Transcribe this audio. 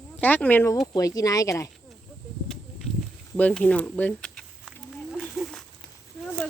จักแม่นบ่บ่ขวยจีนายก็ได้ เบิ่งพี่น้องเบิ่ง เบิ่ง